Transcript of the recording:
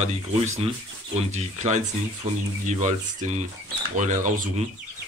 Die größten und die kleinsten von den jeweils den Broilern raussuchen.